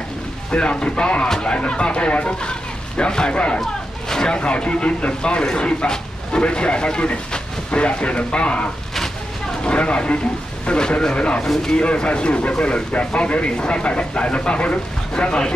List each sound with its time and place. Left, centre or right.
0.5 s speech: left
4.1 s a sound: centre
4.4 s speech: left
9.7 s speech: left